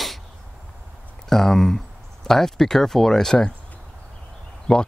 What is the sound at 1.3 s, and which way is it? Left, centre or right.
Speech, centre.